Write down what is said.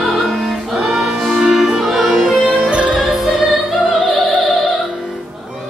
Отчего мне так светло?